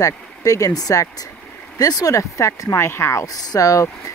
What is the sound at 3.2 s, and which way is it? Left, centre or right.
Speech, left.